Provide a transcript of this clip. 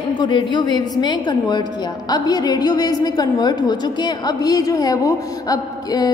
इनको radio waves में convert किया। अब ये रेडियो वेव्स में कन्वर्ट हो चुके हैं। अब ये जो है वो अब।